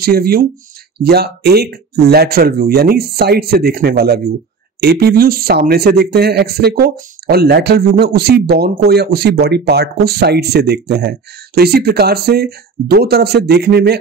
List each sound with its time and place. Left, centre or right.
0.0 s speech: right